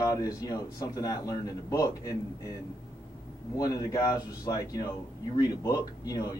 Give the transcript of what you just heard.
Is, you know, something I learned in the book, and one of the guys was like, you know, you read a book, you know,